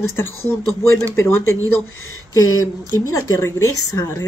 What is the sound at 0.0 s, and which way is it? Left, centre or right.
A woman's voice, left.